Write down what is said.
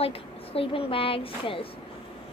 Like sleeping bags, because.